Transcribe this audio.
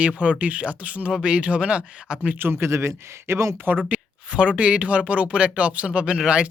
এই ফটোটি এত সুন্দরভাবে এডিট হবে না, আপনি চমকে দেবেন। এবং ফটোটি এডিট হওয়ার পর উপরে একটা অপশান পাবেন রাইট।